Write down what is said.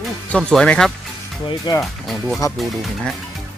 ส้มสวยไหมครับ สวยก็ อ๋อดูครับดูเห็นไหมฮะ